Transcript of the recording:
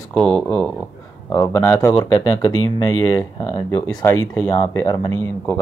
इसको बनाया था। और कहते हैं कदीम में ये जो ईसाई थे यहाँ पे अरमनी इनको।